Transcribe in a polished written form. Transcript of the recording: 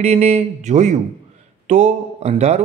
જોયું તો અંધારું.